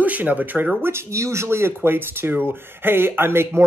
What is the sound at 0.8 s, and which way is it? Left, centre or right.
Speech, right.